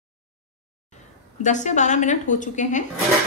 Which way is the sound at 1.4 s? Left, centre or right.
Centre.